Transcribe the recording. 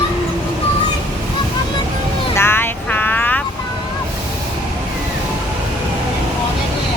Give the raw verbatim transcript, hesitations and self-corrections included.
ได้ครับ